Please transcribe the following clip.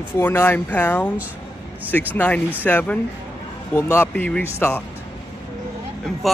49 pounds, $6.97, will not be restocked. And